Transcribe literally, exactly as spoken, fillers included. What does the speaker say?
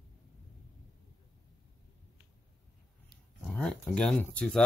All right, again, two thousand.